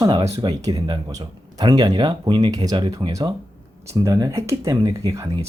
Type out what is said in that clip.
나갈 수가 있게 된다는 거죠. 다른 게 아니라 본인의 계좌를 통해서 진단을 했기 때문에 그게 가능해진.